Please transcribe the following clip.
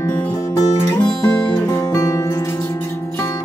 (no speech)